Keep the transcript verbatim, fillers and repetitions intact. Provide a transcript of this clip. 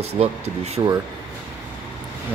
Look, to be sure.